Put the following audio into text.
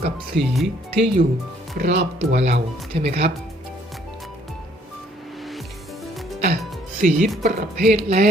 กับสีที่อยู่รอบตัวเราใช่ไหมครับ อ่ะสีประเภทแร